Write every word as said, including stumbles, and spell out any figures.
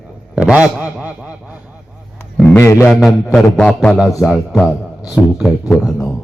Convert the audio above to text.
हे बघ, मेल्यानंतर बापाला जाळतात, चूक आहे पोरानो.